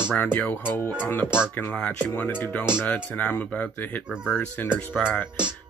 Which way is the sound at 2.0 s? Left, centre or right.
Left.